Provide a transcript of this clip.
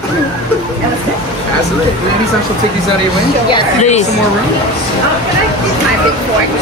Absolutely. Ladies, I shall take these out of your way. Yes. Please. Some more room. Oh, can I use my big fork?